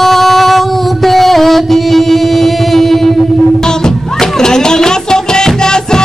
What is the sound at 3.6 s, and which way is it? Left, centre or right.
Music, centre.